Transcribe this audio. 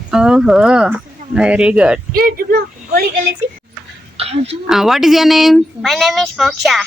ఓహో, very good. What is your name? My name is Moksha.